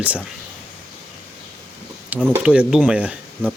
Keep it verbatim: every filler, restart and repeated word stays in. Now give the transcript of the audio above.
А ну, хто як думає,